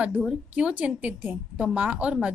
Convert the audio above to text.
मधुर क्यों चिंतित थे? तो माँ और